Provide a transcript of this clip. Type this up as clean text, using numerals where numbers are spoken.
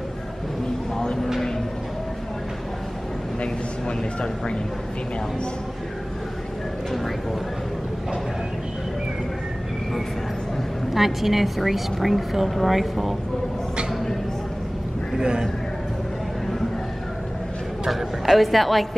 Meet Molly Marine. I think this is when they started bringing females to the Marine Corps. Move fast. 1903 Springfield rifle. Look at that. Oh, is that like